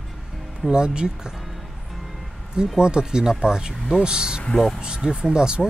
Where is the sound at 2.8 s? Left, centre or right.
Right.